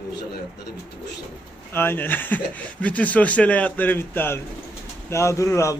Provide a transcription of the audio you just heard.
Özel hayatları bitti kuşların. Aynen. Bütün sosyal hayatları bitti abi. Daha durur abi.